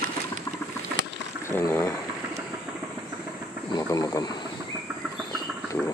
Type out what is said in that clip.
Sana makam-makam. Tuh.